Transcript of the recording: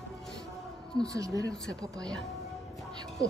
Ну, це ж деревце папая. О,